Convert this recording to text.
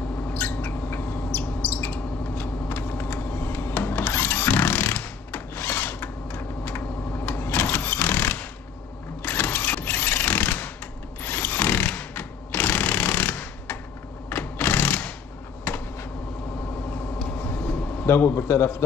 Da qoy bir tərəfdə.